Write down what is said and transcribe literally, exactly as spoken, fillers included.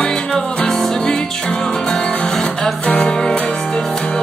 We know this to be true. Everything is difficult.